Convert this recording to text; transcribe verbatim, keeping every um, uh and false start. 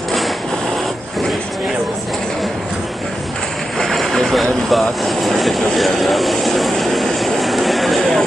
Here's my empty box. Take your care now.